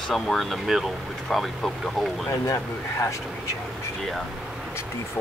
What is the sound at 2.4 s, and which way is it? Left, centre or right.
Speech, left.